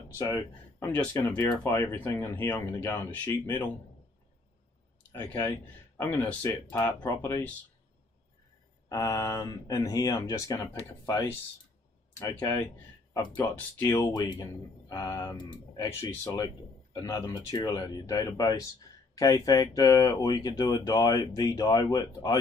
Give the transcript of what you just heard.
So I'm just going to verify everything in here. I'm going to go into Sheetmetal. Okay, I'm going to set part properties. In here, I'm just going to pick a face. Okay, I've got steel where you can actually select another material out of your database. K factor, or you can do a die, V die width. I